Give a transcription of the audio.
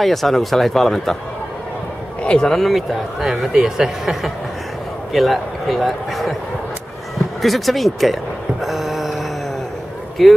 Äijä sanoi, kun sä lähdit valmentaa? Ei sanonut mitään, että en mä tiedä se. Kyllä. Kysytkö se vinkkejä? Kyllä.